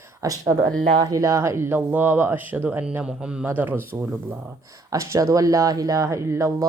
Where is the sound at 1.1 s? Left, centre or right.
Right.